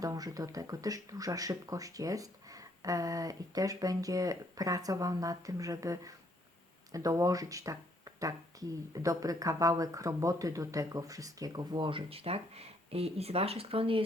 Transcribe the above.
Dąży do tego, też duża szybkość jest i też będzie pracował nad tym, żeby dołożyć taki dobry kawałek roboty do tego wszystkiego włożyć, tak? I z Waszej strony jest